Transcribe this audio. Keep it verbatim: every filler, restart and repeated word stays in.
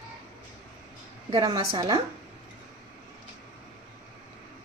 Garam masala.